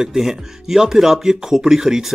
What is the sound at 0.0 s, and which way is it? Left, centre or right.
Speech, centre.